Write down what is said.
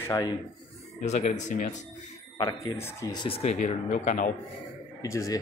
Deixar aí meus agradecimentos para aqueles que se inscreveram no meu canal e dizer.